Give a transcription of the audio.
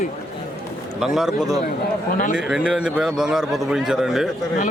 బంగారు పూత, వెండి నంది పైన బంగారు పూత పూయించారండి.